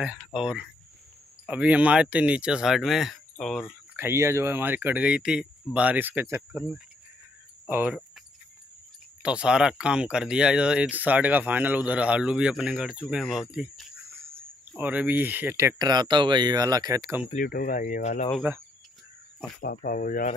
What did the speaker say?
और अभी हम आए थे नीचे साइड में और खैया जो है हमारी कट गई थी बारिश के चक्कर में, और तो सारा काम कर दिया इधर इस साइड का फाइनल। उधर आलू भी अपने गड़ चुके हैं बहुत ही। और अभी ये ट्रैक्टर आता होगा, ये वाला खेत कंप्लीट होगा, ये वाला होगा। और पापा वो जा रहे।